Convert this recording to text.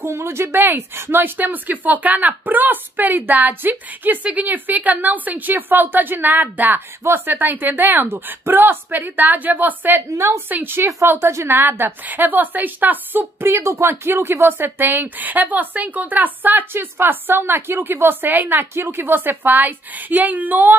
Acúmulo de bens. Nós temos que focar na prosperidade, que significa não sentir falta de nada. Você tá entendendo? Prosperidade é você não sentir falta de nada. É você estar suprido com aquilo que você tem. É você encontrar satisfação naquilo que você é e naquilo que você faz. E em nome